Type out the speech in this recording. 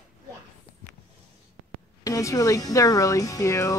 And they're really cute.